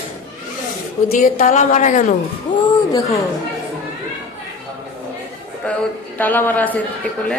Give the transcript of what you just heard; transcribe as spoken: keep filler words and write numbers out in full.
ওদিকে তালা মারা কেন? ও দেখো, ওটা তালা মারা আছে এ করলে।